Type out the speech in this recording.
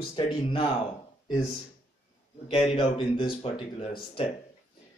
Study now is carried out in this particular step.